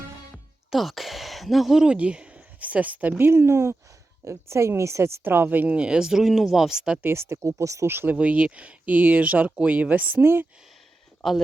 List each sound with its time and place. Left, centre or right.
0.7 s a woman's voice: centre; by 5.2 s right
5.2 s speech: right; by 7.0 s centre
7.0 s a woman's voice: right
7.4 s speech: right
7.9 s a woman's voice: right
8.1 s speech: centre